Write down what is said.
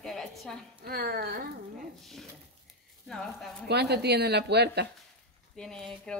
Que agachar. No, estamos igual. ¿Cuánto tiene la puerta? Tiene, creo.